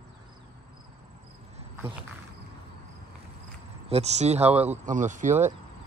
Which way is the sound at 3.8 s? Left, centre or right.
Centre.